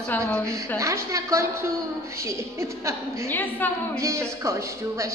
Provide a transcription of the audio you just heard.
Niesamowite. Aż na końcu wsi, tam, Niesamowite. Gdzie jest kościół.